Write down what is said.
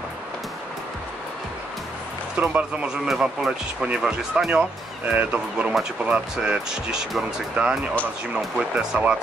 Którą bardzo możemy Wam polecić, ponieważ jest tanio. Do wyboru macie ponad 30 gorących dań oraz zimną płytę, sałatki.